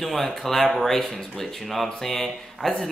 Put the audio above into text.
Doing collaborations with, you know what I'm saying? I just